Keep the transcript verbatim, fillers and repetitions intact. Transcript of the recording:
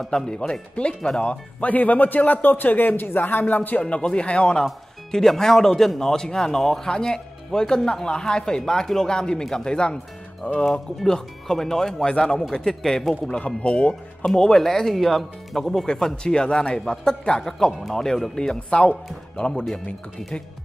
Quan tâm thì có thể click vào đó. Vậy thì với một chiếc laptop chơi game trị giá hai mươi lăm triệu nó có gì hay ho nào? Thì điểm hay ho đầu tiên nó chính là nó khá nhẹ. Với cân nặng là hai phẩy ba ki lô gam thì mình cảm thấy rằng uh, cũng được, không đến nỗi. Ngoài ra nó một cái thiết kế vô cùng là hầm hố. Hầm hố bởi lẽ thì uh, nó có một cái phần chìa ra này và tất cả các cổng của nó đều được đi đằng sau. Đó là một điểm mình cực kỳ thích.